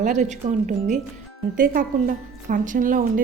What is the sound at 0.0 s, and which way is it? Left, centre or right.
A woman's voice, right.